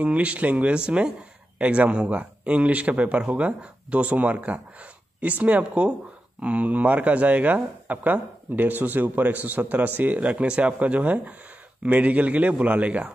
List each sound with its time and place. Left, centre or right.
0.0 s speech: centre